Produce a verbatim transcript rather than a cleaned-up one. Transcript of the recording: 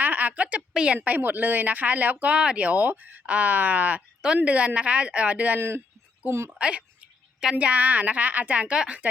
อ่ะก็จะเปลี่ยนไปหมดเลยนะคะ แล้วก็เดี๋ยวอ่าต้นเดือนนะคะเอ่อเดือนกุมเอ้ย กันยานะคะ อาจารย์ก็จะ